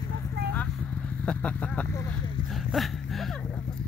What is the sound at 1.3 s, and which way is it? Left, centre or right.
Vehicle, centre.